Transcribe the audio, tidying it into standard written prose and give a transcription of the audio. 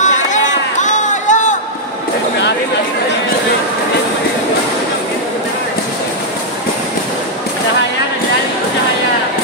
Ayo.